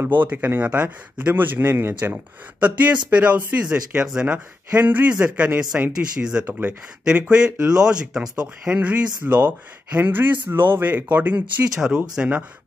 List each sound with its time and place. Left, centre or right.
0.0 s speech: right
3.1 s speech: centre
11.7 s speech: centre